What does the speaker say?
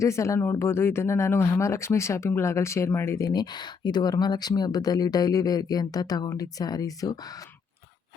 ಎಲ್ಲ ನೋಡ್ಬೋದು. ಇದನ್ನು ನಾನು ವರಮಹಾಲಕ್ಷ್ಮಿ ಶಾಪಿಂಗ್ ಬ್ಲಾಗಲ್ಲಿ ಶೇರ್ ಮಾಡಿದ್ದೀನಿ. ಇದು ವರಮಹಾಲಕ್ಷ್ಮಿ ಹಬ್ಬದಲ್ಲಿ ಡೈಲಿ ವೇರ್ಗೆ ಅಂತ ತಗೊಂಡಿದ್ದ ಸ್ಯಾರೀಸು.